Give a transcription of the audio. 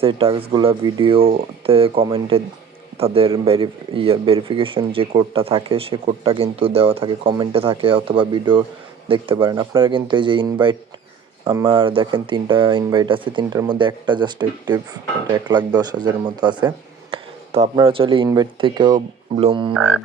সেই টাস্কগুলো ভিডিওতে কমেন্টে তাদের ভেরিফিকেশন যে কোডটা থাকে সে কোডটা কিন্তু দেওয়া থাকে, কমেন্টে থাকে অথবা ভিডিও দেখতে পারেন আপনারা। কিন্তু এই যে ইনভাইট, আমার দেখেন তিনটা ইনভাইট আছে, তিনটার মধ্যে একটা জাস্ট অ্যাক্টিভ, এটা 1,10,000 মতো আছে। তো আপনারা চাইলে ইনভাইট থেকেও ব্লুমের।